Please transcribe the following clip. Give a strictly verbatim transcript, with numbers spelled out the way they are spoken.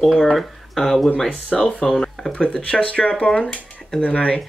Or uh, with my cell phone, I put the chest strap on and then I